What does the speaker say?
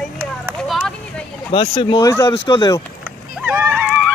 बस मोहित साहब इसको दो।